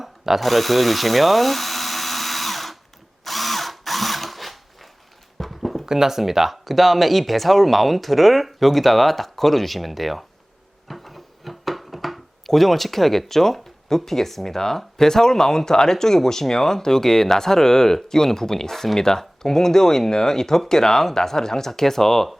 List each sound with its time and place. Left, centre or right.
0.3 s drill: centre
5.4 s clip-clop: centre
5.8 s speech: centre
6.7 s speech: centre
10.8 s a sound: centre
12.5 s speech: centre